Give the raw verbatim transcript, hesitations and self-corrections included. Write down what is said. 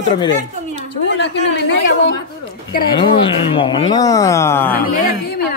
Otro, mire. Chula, que me menea vos. Mmm, mona. Aquí, mira.